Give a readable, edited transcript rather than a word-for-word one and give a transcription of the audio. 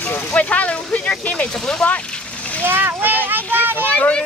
Wait, Tyler, who's your teammate? The blue bot? Yeah, wait, I got it.